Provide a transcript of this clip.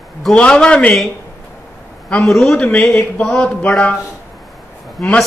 Guava में, अमरूद में एक बहुत बड़ा।